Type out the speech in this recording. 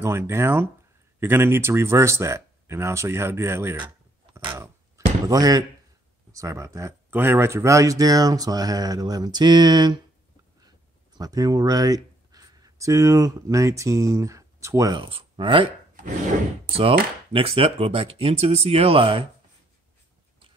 Going down, you're going to need to reverse that. And I'll show you how to do that later. But go ahead. Sorry about that. Go ahead and write your values down. So I had 1110. My pen will write to 1912. All right. So next step, go back into the CLI.